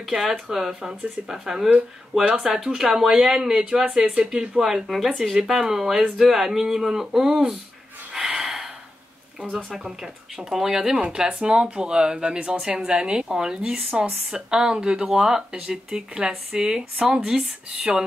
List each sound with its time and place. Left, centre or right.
0.0 s speech: centre
8.1 s snort: centre
9.8 s speech: centre